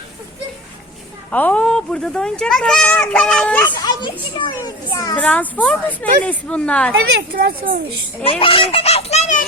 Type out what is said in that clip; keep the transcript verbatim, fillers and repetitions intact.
Oo, burada da oyuncaklar varmış. Arkadaşlar Enes'in oyuncağı. Transformers mu Enes bunlar? Evet, Transformers. Evet. Arkadaşlar.